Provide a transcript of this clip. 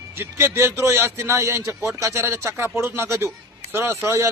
जितके देशद्रोही असतील ना, यांच्या कोर्ट कचेऱ्याच्या चक्रा पडूच नका देऊ. सरळ सरळ.